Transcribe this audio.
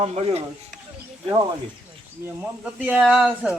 મળ્યો, બેહો વાગી. મહેમાન ગતિ આયા છે.